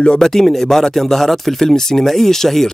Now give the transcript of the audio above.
اللعبة من عبارة ظهرت في الفيلم السينمائي الشهير.